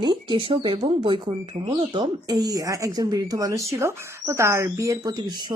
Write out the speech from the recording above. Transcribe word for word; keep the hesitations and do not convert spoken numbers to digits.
কেশব এবং বৈকুণ্ঠ। মূলত এই একজন বৃদ্ধ মানুষ ছিল, তো তার বিয়ের প্রতি ভীষণ।